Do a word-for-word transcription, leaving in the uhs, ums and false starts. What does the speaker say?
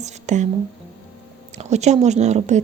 В тему. Хоча можна робити.